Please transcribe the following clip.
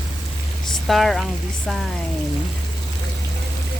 Star ang design.